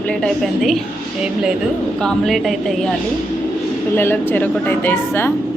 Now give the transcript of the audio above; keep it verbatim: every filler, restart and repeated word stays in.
Complete అయిపోయింది. ఏం లేదు, ఒక ఆమ్లెట్ అయితే వేయాలి. పిల్లలకు చెరొకటి అయితే ఇస్తా.